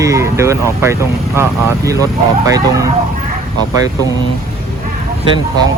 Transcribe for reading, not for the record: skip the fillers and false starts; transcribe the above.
เดินออกไปตรง ที่รถออกไปตรง เส้นคลอง